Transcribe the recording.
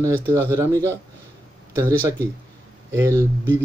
Este de la cerámica, tendréis aquí el